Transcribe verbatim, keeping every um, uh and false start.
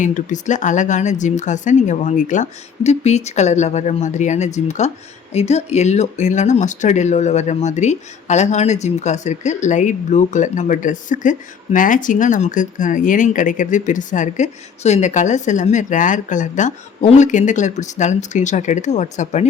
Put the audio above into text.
ருபீஸில் அழகான ஜிம்காஸை நீங்கள் வாங்கிக்கலாம். இது பீச் கலரில் வர்ற மாதிரியான ஜிம்கா. இது எல்லோ, இல்லைன்னா மஸ்டர்ட் எல்லோவில் வர்ற மாதிரி அழகான ஜிம்காஸ் இருக்குது. Light blue colour நம்ம ட்ரெஸ்ஸுக்கு மேட்சிங்காக நமக்கு இயரிங் கிடைக்கிறது பெருசாக இருக்குது. ஸோ இந்த கலர்ஸ் எல்லாமே ரேர் கலர் தான். உங்களுக்கு எந்த கலர் பிடிச்சிருந்தாலும் ஸ்க்ரீன்ஷாட் எடுத்து வாட்ஸ்அப் பண்ணி.